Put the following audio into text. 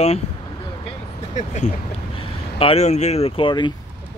I'm doing okay. Audio and video recording.